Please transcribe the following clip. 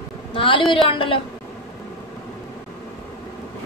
നാല് പേര് കണ്ടല്ലോ.